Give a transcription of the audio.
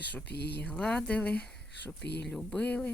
Щоб її гладили, щоб її любили.